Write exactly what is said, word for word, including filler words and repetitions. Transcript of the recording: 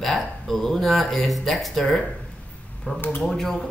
That Belluna is Dexter. Purple Mojo. Come